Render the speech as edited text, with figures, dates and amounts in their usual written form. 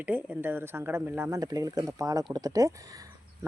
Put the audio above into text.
எந்த ஒரு சங்கடம் இல்லாமல் அந்த பிள்ளைகளுக்கு அந்த பாலை கொடுத்துட்டு.